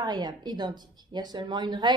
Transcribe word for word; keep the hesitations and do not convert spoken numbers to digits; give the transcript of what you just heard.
Variables identiques. Il y a seulement une règle.